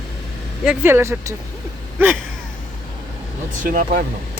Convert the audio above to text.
Jak wiele rzeczy. No trzy na pewno.